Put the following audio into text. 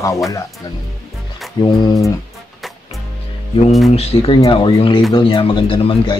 Wala. Ganun. Yung sticker niya or yung label niya, maganda naman, guys.